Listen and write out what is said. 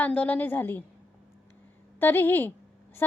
आंदोलने झाली. तरीही.